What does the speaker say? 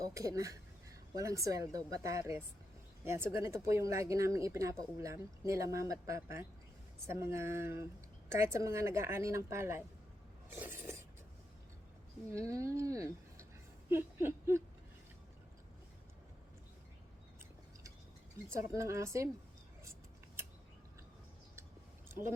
Okay na. Walang sweldo, batares. Yan, so ganito po yung lagi namin ipinapaulam nila mama at papa sa mga, kahit sa mga nag-aani ng palay. Ang sarap ng asim. Alam